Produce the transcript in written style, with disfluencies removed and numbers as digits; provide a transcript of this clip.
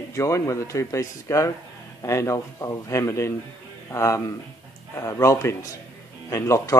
Join where the two pieces go, and I've hammered in roll pins and Loctite.